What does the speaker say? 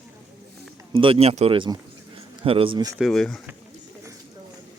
До Дня туризму розмістили його.